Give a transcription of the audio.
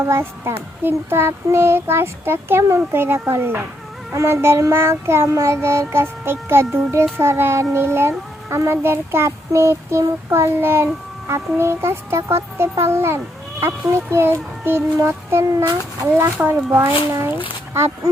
ভালোবাসতাম, কিন্তু আপনি এই কাজটা কেমন করে করলেন? আমাদের মাকে আমাদের কাছ থেকে দূরে সরায় নিলেন, আমাদেরকে আপনি এতিম করলেন। আপনি এই কাজটা করতে পারলেন? আপনি কি একদিন মরতেন না? আল্লাহর ভয় নাই? আপনি।